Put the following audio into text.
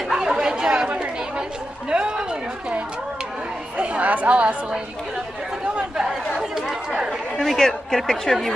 Did they tell you what her name is? No. Okay. I'll ask the lady. Let me get a picture of you.